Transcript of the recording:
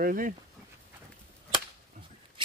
Is he?